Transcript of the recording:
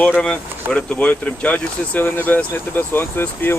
Горами, перед тобою тремтять усі сили небесні, тебе сонце спів.